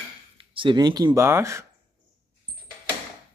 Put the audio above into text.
Você vem aqui embaixo.